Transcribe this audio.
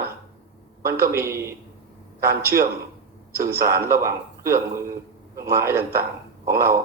มันก็มี การเชื่อมสื่อสารระหว่างเครื่องมือเครื่องไม้ต่างๆของเรา